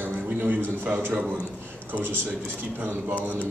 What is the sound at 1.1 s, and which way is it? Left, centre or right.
Speech, right.